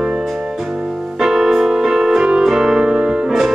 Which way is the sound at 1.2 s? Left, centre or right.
Centre.